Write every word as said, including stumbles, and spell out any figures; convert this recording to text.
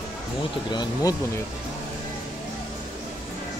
Muito grande, muito bonito.